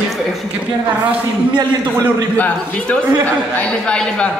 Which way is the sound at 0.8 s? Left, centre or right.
Centre.